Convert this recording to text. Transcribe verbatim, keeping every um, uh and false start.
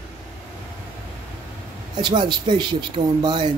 That's why the spaceship's going by and.